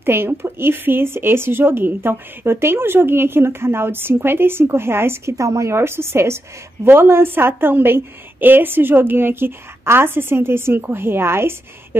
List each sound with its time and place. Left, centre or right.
0.0 s speech: right